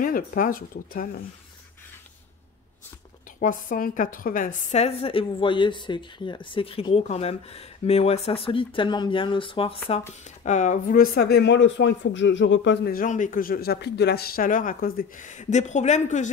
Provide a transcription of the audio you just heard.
Combien de pages au total? 396, et vous voyez, c'est écrit gros quand même. Mais ouais, ça se lit tellement bien le soir, ça. Vous le savez, moi le soir, il faut que je repose mes jambes et que j'applique de la chaleur à cause des problèmes que j'ai.